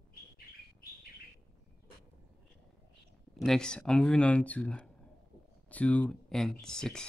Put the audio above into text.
Next, I'm moving on to 2 and 6.